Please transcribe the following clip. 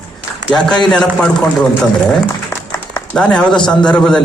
ಯಾಕಾಗಿ ನೆನಪು ಮಾಡಿಕೊಂಡ್ರು ಅಂತಂದರೆ, ನಾನು ಯಾವುದೋ ಸಂದರ್ಭದಲ್ಲಿ.